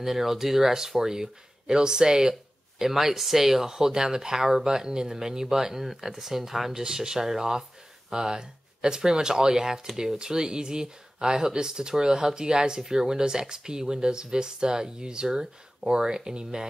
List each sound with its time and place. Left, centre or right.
0.0 s speech: centre